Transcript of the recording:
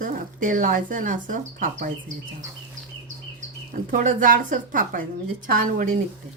तेल लावायचं आणि असं थापायचं याच्यावर, आणि थोडं जाडसर थापायचं म्हणजे छान वडी निघते.